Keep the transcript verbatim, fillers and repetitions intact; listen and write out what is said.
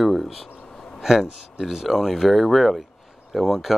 Gurus. Hence, it is only very rarely that one comes.